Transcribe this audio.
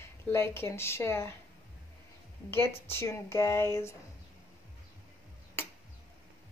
Like and share. Get tuned, guys.